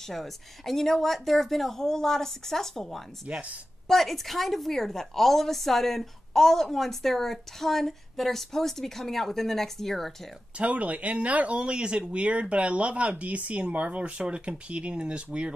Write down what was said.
Shows. And you know what? There have been a whole lot of successful ones. Yes. But it's kind of weird that all of a sudden, all at once, there are a ton that are supposed to be coming out within the next year or two. Totally. And not only is it weird, but I love how DC and Marvel are sort of competing in this weird